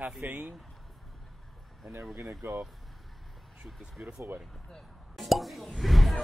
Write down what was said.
Caffeine, and then we're gonna go shoot this beautiful wedding.